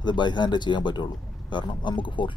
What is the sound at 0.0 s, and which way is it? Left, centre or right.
Speech, left.